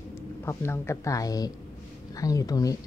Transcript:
พับน้องกระต่ายนั่งอยู่ตรงนี้